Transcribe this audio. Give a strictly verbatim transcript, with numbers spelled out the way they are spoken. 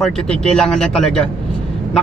Marketing, kailangan na talaga.